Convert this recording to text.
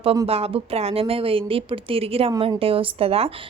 పాపం బాబు ప్రాణమే పోయింది, ఇప్పుడు తిరిగి రమ్మంటే వస్తుందా?